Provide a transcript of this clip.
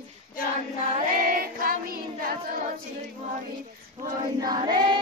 Janare kaminda tsotsi. Voinare.